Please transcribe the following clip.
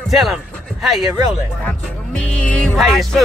Tell them how you rolling. Me, how you